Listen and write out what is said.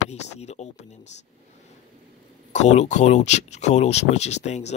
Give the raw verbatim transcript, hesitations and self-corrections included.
and he see the openings. Cotto, Cotto, Cotto switches things up.